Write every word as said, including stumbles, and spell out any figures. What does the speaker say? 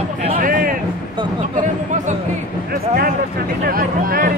No queremos más al P R I. Es Carlos Salinas de Gortari.